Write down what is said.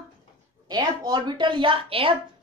F orbital या F.